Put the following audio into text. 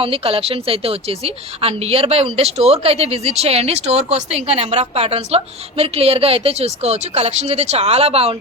ఉంది కలెక్షన్స్ అయితే వచ్చేసి. And near by ఉంటే స్టోర్కి అయితే విజిట్ చేయండి. స్టోర్కి వస్తే ఇంకా నెంబర్ ఆఫ్ ప్యాటర్న్స్లో మీరు క్లియర్గా అయితే చూసుకోవచ్చు. కలెక్షన్స్ అయితే చాలా బాగుంటాయి.